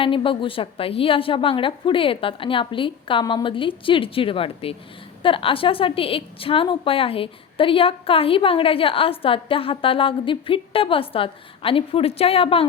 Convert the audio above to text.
आणि बघू शकता, ही अशा बांगड्या पुढे येतात आणि आपली कामामधली चिडचिड वाढते. तर अशासाठी एक छान उपाय आहे. तर या काही बांगड्या ज्या असतात त्या हाताला अगदी फिट्ट बसतात आणि पुढच्या या बांगड्या.